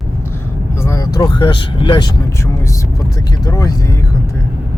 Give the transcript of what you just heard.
Знаєте, трохи аж лячно чомусь по такій дорозі їхати.